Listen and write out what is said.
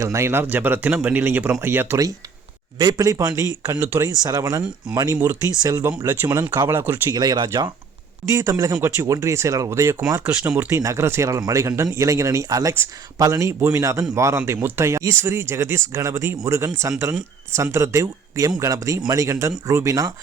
நயினார், ஜபரத்தினம், வெண்ணிலிங்கபுரம் ஐயாத்துரை, வேப்பிலை பாண்டி, கண்ணுத்துறை, சரவணன், மணிமூர்த்தி, செல்வம், லட்சுமணன், காவலாக்குறிச்சி இளையராஜா, புதிய தமிழகம் கட்சி ஒன்றிய செயலாளர் உதயகுமார், கிருஷ்ணமூர்த்தி, நகர செயலாளர் மணிகண்டன், இளைஞரணி அலெக்ஸ், பழனி, பூமிநாதன், வாராந்தை முத்தையா, ஈஸ்வரி, ஜெகதீஷ், கணபதி, முருகன், சந்திரன், சந்திரதேவ், எம் கணபதி, மணிகண்டன், ரூபினா,